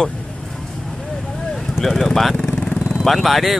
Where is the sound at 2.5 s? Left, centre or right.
Centre.